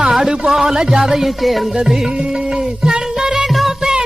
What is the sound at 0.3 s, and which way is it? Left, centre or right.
Music, centre.